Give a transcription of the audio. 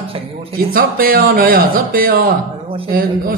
Tsis txhob pe os no yog txhob pe os.